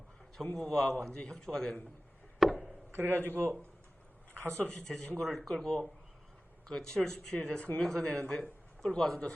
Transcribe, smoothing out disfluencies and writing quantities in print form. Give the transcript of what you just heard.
정부하고 완전히 협조가 되는 거예요. 그래가지고 할 수 없이 제 친구를 끌고 그 7월 17일에 성명서 내는데 끌고 와서.